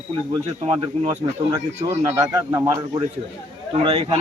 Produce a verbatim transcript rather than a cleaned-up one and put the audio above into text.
Police বলছে, তোমাদের কোনো অসুবিধা, তোমরা কি চোর না ডাকাত না মার্ডার করেছো তোমরা এখানে?